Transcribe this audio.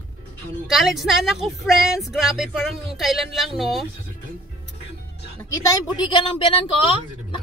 College na anak ko, friends. Grabe, parang kailan lang, no? Nakita yung budiga ng biyanan ko?